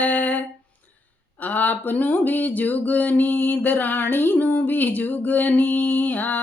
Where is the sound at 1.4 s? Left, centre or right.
Left.